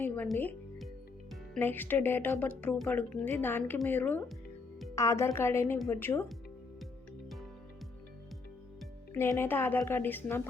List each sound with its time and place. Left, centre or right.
0.0 s music: centre
1.5 s a woman's voice: centre
9.1 s a woman's voice: centre